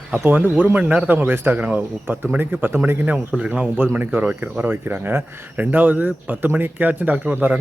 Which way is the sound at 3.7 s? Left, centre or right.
Right.